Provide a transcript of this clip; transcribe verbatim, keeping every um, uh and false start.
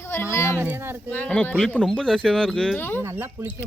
மாங்காய் மாதிரியே தான் இருக்கு. ஆமாம், புளிப்பு ரொம்ப ஜாஸ்தியாக தான் இருக்குது. நல்லா புளிக்க.